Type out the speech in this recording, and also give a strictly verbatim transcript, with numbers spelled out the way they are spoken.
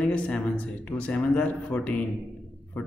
Seven से, two seven are fourteen.